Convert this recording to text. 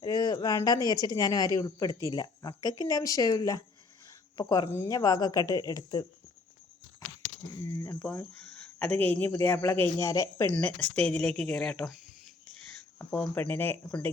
ഒരു വേണ്ടാന്ന് വിചാരിച്ചിട്ട് ഞാൻ ആരെയും ഉൾപ്പെടുത്തിയില്ല. മക്കൾക്കിന്റെ വിഷയമില്ല. അപ്പോൾ കുറഞ്ഞ ഭാഗമൊക്കെ ആയിട്ട് എടുത്ത്. അപ്പോൾ അത് കഴിഞ്ഞ് പുതിയാപ്പിള കഴിഞ്ഞാൽ പെണ്ണ് സ്റ്റേജിലേക്ക് കയറി കേട്ടോ. അപ്പോൾ പെണ്ണിനെ കൊണ്ട്.